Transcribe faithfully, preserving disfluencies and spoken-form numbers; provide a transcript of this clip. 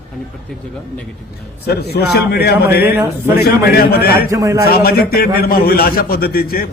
आणि प्रत्येक जगा निगेटिव्ह मिळालं. सर, सोशल मीडियामध्ये महिलेनं- सर, एका सोशल मीडियामध्ये महिलेनं राज्य महिला आयोगाकडे सामाजिक तेढ निर्माण होईल अशा पद्धतीचे.